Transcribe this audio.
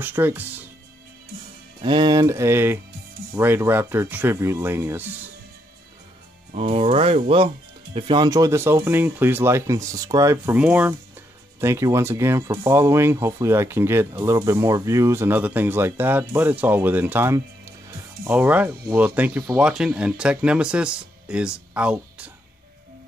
Strix, and a Raidraptor Tribute Lanius. Alright, well, if y'all enjoyed this opening, please like and subscribe for more. Thank you once again for following. Hopefully I can get a little bit more views and other things like that, but it's all within time. Alright, well, thank you for watching, and Tech Nemesis is out.